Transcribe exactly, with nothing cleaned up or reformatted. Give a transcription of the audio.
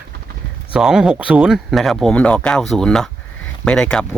สองหกศูนย์นะครับผมมันออกเก้าศูนย์เนาะ ไม่ได้กลับ